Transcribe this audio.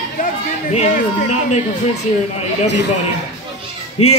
Man, you are not making friends here in IEW, buddy. He